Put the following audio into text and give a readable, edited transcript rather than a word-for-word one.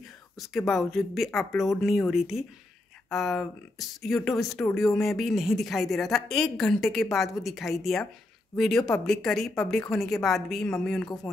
उसके बावजूद भी अपलोड नहीं हो रही थी। यूट्यूब स्टूडियो में भी नहीं दिखाई दे रहा था। 1 घंटे के बाद वो दिखाई दिया। वीडियो पब्लिक करी, पब्लिक होने के बाद भी मम्मी उनको फ़ोन।